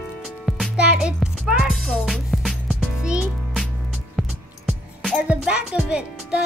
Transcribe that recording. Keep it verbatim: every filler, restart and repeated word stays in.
That it sparkles. See? And the back of it does.